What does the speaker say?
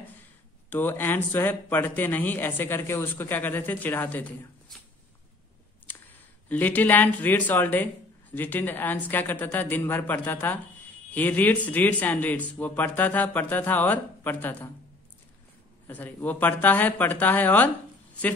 तो एंट्स जो है पढ़ते नहीं, ऐसे करके उसको क्या करते थे, चिढ़ाते थे। Little ant reads all day. Little ants क्या करता था, दिन भर पढ़ता था। He reads, reads and reads. वो पढ़ता था, पढ़ता था और पढ़ता था, सॉरी वो पढ़ता है, पढ़ता है और सिर्फ।